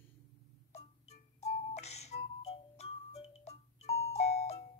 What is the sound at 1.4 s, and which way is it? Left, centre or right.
Music, left.